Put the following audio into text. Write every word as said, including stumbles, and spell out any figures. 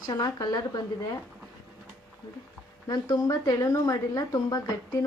ಚೆನ್ನಾಗಿ ಕಲರ್ ಬಂದಿದೆ. ನಾನು ತುಂಬ ತೆಳುನೂ ಮಾಡಿಲ್ಲ, ತುಂಬ ಗಟ್ಟಿನೂ.